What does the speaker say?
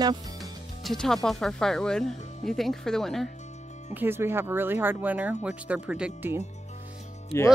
Enough to top off our firewood, you think, for the winter? In case we have a really hard winter, which they're predicting. Yeah.